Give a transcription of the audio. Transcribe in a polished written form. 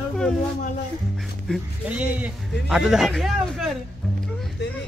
आता. लवकर.